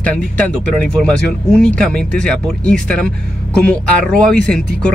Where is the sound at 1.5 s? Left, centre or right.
Centre.